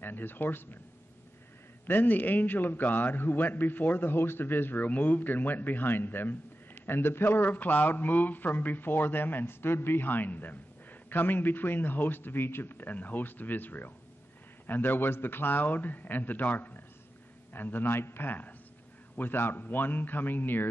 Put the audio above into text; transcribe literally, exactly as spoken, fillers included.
And his horsemen. Then the angel of God, who went before the host of Israel, moved and went behind them, and the pillar of cloud moved from before them and stood behind them, coming between the host of Egypt and the host of Israel. And there was the cloud and the darkness, and the night passed, without one coming near.